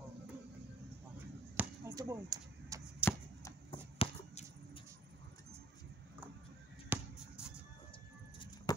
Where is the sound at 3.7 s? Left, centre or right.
Left.